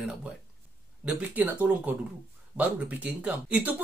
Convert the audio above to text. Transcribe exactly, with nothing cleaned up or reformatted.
Nak buat. Dia fikir nak tolong kau dulu, baru dia fikir income. Itu pun.